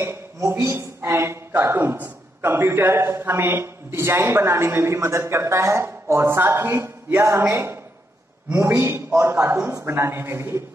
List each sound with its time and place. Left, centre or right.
0.0 s a man's voice: right